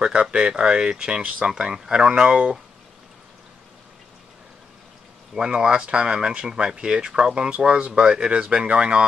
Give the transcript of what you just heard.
Quick update, I changed something. I don't know when the last time I mentioned my pH problems was, but it has been going on.